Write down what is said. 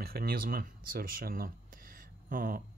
Механизмы совершенно.